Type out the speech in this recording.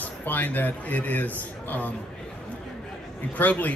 Find that it is incredibly